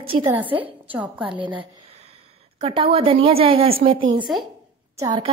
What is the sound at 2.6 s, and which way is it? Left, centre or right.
A woman's voice, right.